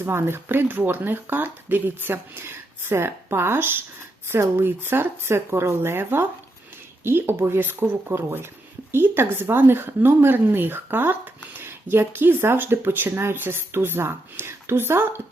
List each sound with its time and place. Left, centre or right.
0.0 s a woman's voice: right